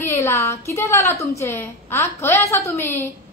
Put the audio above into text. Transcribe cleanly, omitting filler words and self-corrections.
येयला? कितें जाला तुमचें? आ, खंय आसा तुमी?